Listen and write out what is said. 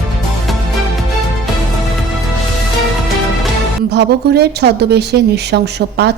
ভবঘুরের ছদ্মবেশে নৃশংস ৫